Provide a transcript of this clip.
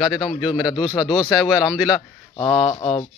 देता हूँ। जो मेरा दूसरा दोस्त है वो अल्हम्दुलिल्लाह।